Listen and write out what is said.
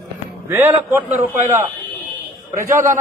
వేల కోట్ల రూపాయల ప్రజాధన.